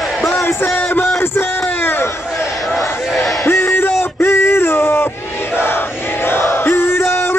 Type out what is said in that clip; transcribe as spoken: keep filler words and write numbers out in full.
Bersih, bersih. Hidup, hidup. Hidup.